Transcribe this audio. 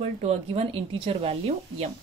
To a given integer value m.